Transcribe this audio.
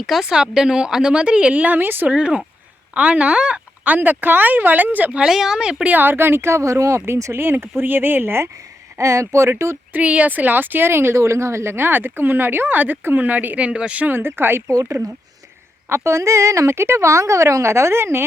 சாப்பிடணும், அந்த மாதிரி எல்லாமே சொல்கிறோம். ஆனால் அந்த காய் வளையாமல் எப்படி ஆர்கானிக்காக வரும் அப்படின்னு சொல்லி எனக்கு புரியவே இல்லை. இப்போ ஒரு 2-3 years last year எங்களுது ஒழுங்காக வரலைங்க. அதுக்கு முன்னாடி 2 வருஷம் வந்து காய் போட்டிருந்தோம். அப்போ வந்து நம்மக்கிட்ட வாங்க வரவங்க, அதாவது.